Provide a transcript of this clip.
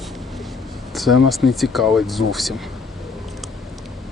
Це нас не цікавить зовсім.